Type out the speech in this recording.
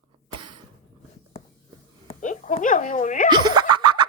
에? 거기가 왜 올려?